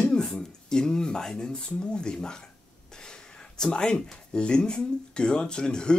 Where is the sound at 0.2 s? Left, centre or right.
Centre.